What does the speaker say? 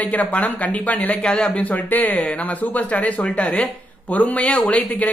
கிடைக்கிற பணம் கண்டிப்பா நிலைக்காது அப்படின்னு சொல்லிட்டு நம்ம சூப்பர் ஸ்டாரே சொல்லிட்டாரு. பொறுமையா உழைத்து.